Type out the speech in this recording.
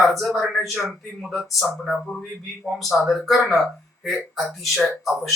अर्ज भरण्याची अंतिम मुदत संपण्यापूर्वी बी फॉर्म सादर करणं हे अतिशय आवश्यक.